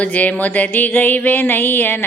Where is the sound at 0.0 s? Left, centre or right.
Left.